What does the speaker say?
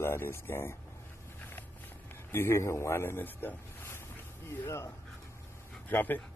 Love this game. You hear him whining and stuff? Yeah. Drop it.